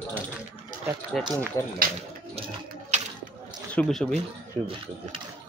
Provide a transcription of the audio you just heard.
हाँ, सेटिंग कर। सुबह सुबह। सुबह सुबह।